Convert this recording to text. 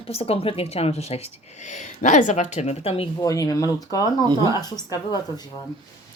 Po prostu konkretnie chciałam, że 6. No ale zobaczymy, bo tam ich było, nie wiem, malutko, no to a szóstka była, to wzięłam.